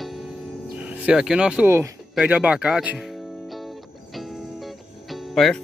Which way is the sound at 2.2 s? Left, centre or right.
Right.